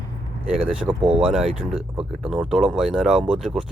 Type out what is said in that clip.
ഏകദേശമൊക്കെ പോകാനായിട്ടുണ്ട്. അപ്പോൾ കിട്ടുന്നിടത്തോളം വൈകുന്നേരം ആകുമ്പോഴത്തേക്ക് കുറച്ച്.